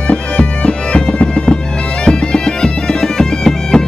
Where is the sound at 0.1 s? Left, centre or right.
Left.